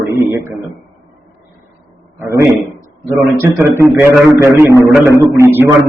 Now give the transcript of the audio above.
இயக்கங்கள். ஆகவே துருவ நட்சத்திரத்தின் பேரருள் பேரல் எங்கள் உடல் இருக்கக்கூடிய ஜீவான்ம.